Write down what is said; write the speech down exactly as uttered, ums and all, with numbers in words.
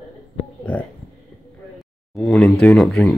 That. Warning, do not drink.